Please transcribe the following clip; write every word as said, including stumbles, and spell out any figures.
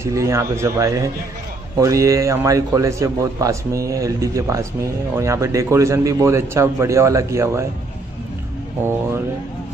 इसीलिए यहाँ पे सब आए हैं। और ये हमारी कॉलेज से बहुत पास में ही है, एलडी के पास में ही है। और यहाँ पे डेकोरेशन भी बहुत अच्छा बढ़िया वाला किया हुआ है। और।